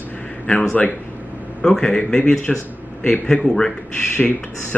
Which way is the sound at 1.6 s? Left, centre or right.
Centre.